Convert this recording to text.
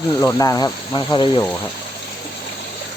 หล่นนานครับ ไม่ค่อยได้อยู่ครับ